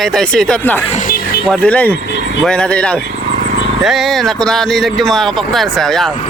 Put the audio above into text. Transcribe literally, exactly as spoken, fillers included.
Tayo sitat na. Madilim. Buhay natin ilaw. Yan, yan, yan. Ako na aninag yung mga kapakners. Yan.